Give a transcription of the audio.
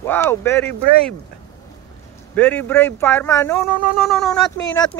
Wow, very brave. Very brave fireman. No, no, no, no, no, no, not me, not me.